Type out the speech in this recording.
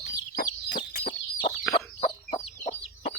(no speech)